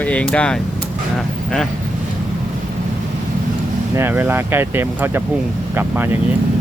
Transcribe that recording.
เองได้ นะ เนี่ยเวลาใกล้เต็มเขาจะพุ่งกลับมาอย่างนี้